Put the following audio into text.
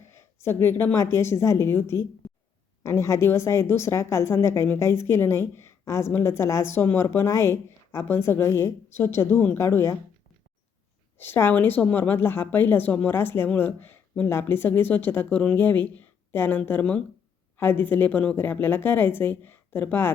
सगळीकडं माती अशी झालेली होती. आणि हा दिवस आहे दुसरा. काल संध्याकाळी मी काहीच केलं नाही. आज म्हणलं चला, आज सोमवार पण आहे, आपण सगळं हे स्वच्छ धुवून काढूया. श्रावणी सोमवारमधला हा पहिला सोमवार असल्यामुळं म्हणलं आपली सगळी स्वच्छता करून घ्यावी. त्यानंतर मग हळदीचं लेपन वगैरे आपल्याला करायचं आहे. तर पहा.